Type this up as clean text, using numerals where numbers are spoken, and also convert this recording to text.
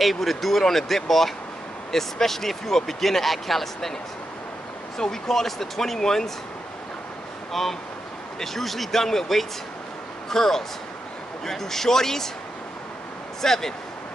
Able to do it on a dip bar, especially if you're a beginner at calisthenics. So we call this the 21s. It's usually done with weights, curls. You do shorties, 7.